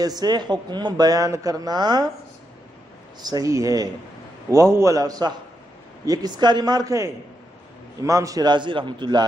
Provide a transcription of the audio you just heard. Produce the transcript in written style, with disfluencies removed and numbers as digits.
से हुक्म बयान करना सही है। वहुवल असह। ये किसका रिमार्क है? इमाम शिराज़ी रहमतुल्लाह।